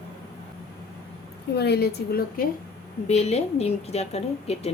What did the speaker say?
এবার এই লেচিগুলোকে বেলে নিমকির আকারে কেটে।